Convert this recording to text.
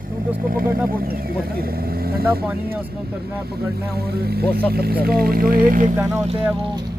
क्योंकि उसको पकड़ना बहुत मुश्किल है। ठंडा पानी है, उसमें उतरना है, पकड़ना है और बहुत सख्त। उसका जो एक एक दाना होता है वो।